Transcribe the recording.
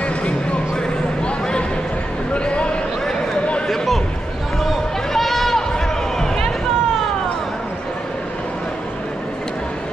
Tiempo.